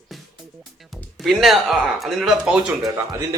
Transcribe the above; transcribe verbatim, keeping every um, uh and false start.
പിന്നെ ആ, ആ, അതിന്റെ പൗച്ചുണ്ട് കേട്ടോ. അതിന്റെ.